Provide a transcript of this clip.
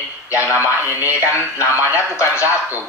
yang nama ini kan namanya bukan satu.